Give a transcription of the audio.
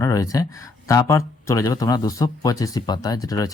রয়েছে। তারপর চলে যাবে তোমরা 285 পাতায়, যেটা রয়েছে।